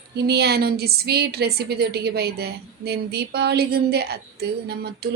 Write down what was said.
ಇನಿ ಯಾನೊಂಜಿ sweet recipe ದೊಟ್ಟಿಗೆ ಬೈದೆ. ನೆನ್ ದೀಪಾವಳಿಗುಂದೆ ಅತ್ತು ನಮ್ಮ ತುಳು.